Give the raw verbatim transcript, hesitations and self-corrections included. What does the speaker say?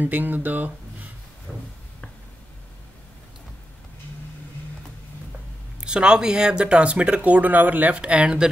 The So now we have the transmitter code on our left and the